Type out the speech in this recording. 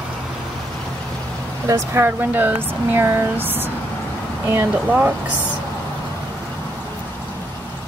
It has powered windows, mirrors, and locks.